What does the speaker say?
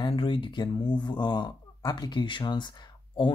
Android, you can move applications.